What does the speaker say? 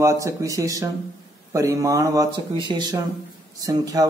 वाचक विशेषण, परिमाणवाचक विशेषण, संख्या।